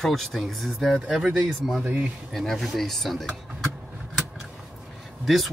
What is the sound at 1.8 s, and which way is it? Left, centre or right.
Speech, right.